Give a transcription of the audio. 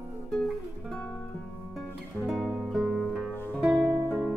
(no speech)